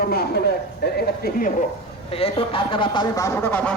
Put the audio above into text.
আসলে এটা চিনি হোক। একটু কালকে রাতে আমি ভাইয়ের সাথে কথা।